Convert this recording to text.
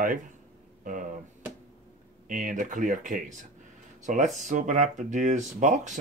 And a clear case. So let's open up this box.